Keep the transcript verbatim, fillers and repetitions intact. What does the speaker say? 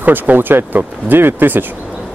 Хочешь получать тут девять тысяч.